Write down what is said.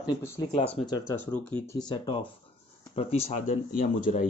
अपनी पिछली क्लास में चर्चा शुरू की थी सेट ऑफ, प्रतिसाधन या मुजराई।